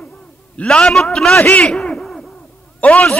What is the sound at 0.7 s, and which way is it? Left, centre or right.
Speech, centre.